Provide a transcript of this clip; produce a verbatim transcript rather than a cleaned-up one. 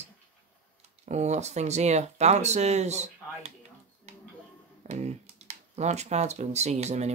Oh, lots of things here. Bouncers. And launch pads, but we can still use them anyway.